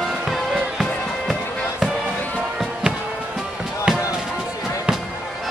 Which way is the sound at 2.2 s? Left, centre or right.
Left.